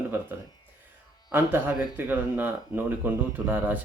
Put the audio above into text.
ಬರ್ತದೆ. ಅಂತಹ ವ್ಯಕ್ತಿಗಳನ್ನು ನೋಡಿಕೊಂಡು ತುಲಾರಾಶಿ.